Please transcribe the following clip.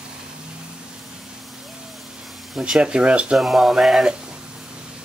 Let me check the rest of them while I'm at it.